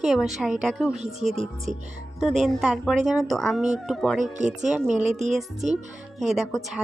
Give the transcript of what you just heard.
এবার শাড়িটাকেও ভিজিয়ে দিচ্ছি। তো দেন তারপরে জানো তো আমি একটু পরে কেচে মেলে দিয়ে এসেছি। এই দেখো।